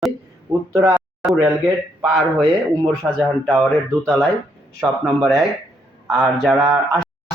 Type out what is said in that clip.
Uttara rail gate পার হয়ে উমর শাহজাহান টাওয়ারের দোতলায়, শপ নম্বর 1। আর যারা